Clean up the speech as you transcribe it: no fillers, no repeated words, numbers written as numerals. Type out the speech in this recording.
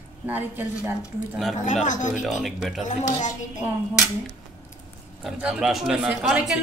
নারকেল যদি আরেকটু হইতো, নারকেল আরেকটু হইলে অনেক বেটার হইতো, কম হবে। কারণ আমরা আসলে নারকেল। অনেকে।